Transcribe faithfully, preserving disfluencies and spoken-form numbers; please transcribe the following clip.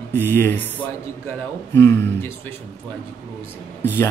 Yes. Twagiggalawo. Hmm. Registration twagiclosing. Yeah.